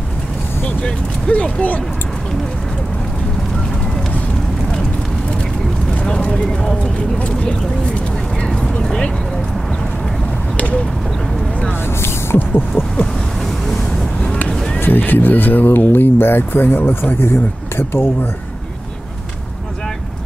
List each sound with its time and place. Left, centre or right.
0.7 s speech: left
5.9 s pigeon: centre
6.3 s speech: centre
8.4 s vehicle: centre
8.8 s a sound: centre
12.4 s speech: left
14.2 s vehicle: left
14.5 s a sound: centre
14.8 s speech: left